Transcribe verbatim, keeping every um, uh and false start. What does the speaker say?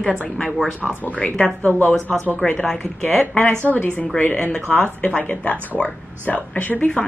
That's like my worst possible grade. That's the lowest possible grade that I could get. And I still have a decent grade in the class if I get that score. So I should be fine.